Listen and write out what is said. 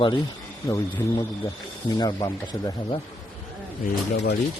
বাড়ি ওই ঝিলমুখ মিনার বাম পাশে দেখা যায়, এই বাড়ি।